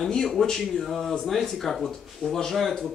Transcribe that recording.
Они очень, знаете, как вот уважают вот.